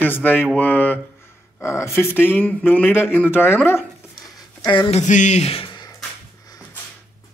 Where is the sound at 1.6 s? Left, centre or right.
Left.